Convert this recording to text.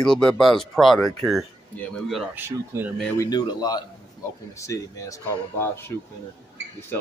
A little bit about his product here. Yeah, man, we got our shoe cleaner, man. We knew it a lot from Oklahoma City, man. It's called Revive Shoe Cleaner. We sell